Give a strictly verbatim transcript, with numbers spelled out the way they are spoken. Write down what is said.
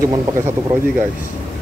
Cuman pakai satu proji guys.